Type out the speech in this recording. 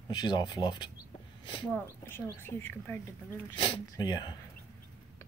She's all fluffed. Well, she looks huge compared to the little chickens. Yeah.